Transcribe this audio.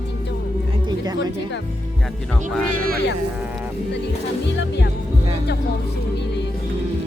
จิงโจ้ จริงจัง เป็นคนที่แบบ ญาติพี่น้องมาสวัสดีครับ สวัสดีค่ะมีระเบียบมีเจ้าของสูงนี่เลย อืม